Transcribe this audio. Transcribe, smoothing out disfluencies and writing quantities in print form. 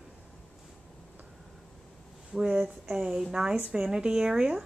With a nice vanity area.